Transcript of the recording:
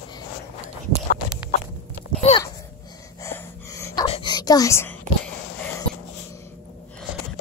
Guys.